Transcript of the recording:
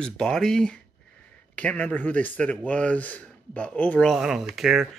Body. Can't remember who they said it was, but overall, I don't really care.